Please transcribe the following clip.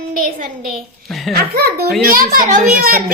Sunday Sunday, આખા દુનિયામાં રવિવાર.